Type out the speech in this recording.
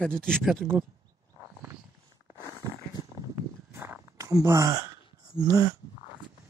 2005 год. Труба одна.